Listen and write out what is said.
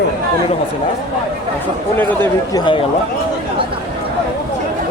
15 হচ্ছে না দর্শক, 15-তে বিক্রি হয়ে গেল।